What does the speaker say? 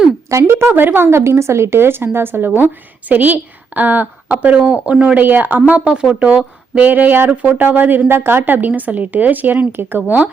கண்டிப்பா வருவாங்க அப்படின்னு சொல்லிட்டு சந்தா சொல்லவும், சரி அப்புறம் உன்னுடைய அம்மா அப்பா போட்டோ வேற யாரும் போட்டோவாவது இருந்தா காட்டு அப்படின்னு சொல்லிட்டு சேரன் கேட்கவும்.